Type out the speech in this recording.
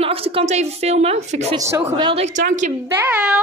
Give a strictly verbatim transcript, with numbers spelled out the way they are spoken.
De achterkant even filmen. Ik vind het zo geweldig. Dankjewel.